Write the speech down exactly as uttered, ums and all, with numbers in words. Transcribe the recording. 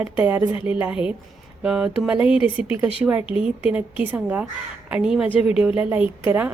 तयार झालेला आहे. तुम्हाला ही रेसिपी कशी वाटली ते नक्की सांगा आणि माझ्या व्हिडिओला लाईक करा.